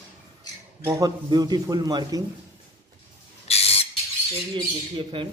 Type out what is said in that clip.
बहुत beautiful marking. ये भी एक देखिए फ्रेंड।